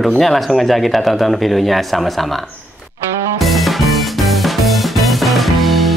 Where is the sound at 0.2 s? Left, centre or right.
Centre.